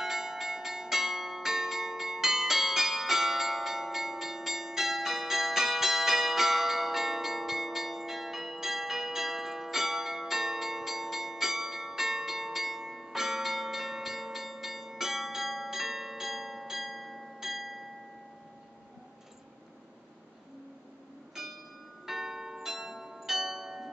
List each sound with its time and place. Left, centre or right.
0.0 s change ringing: centre
21.4 s bell: centre
22.0 s church bell: centre